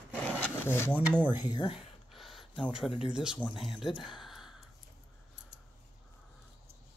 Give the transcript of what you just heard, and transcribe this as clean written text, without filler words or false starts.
Grab one more here. Now we'll try to do this one-handed.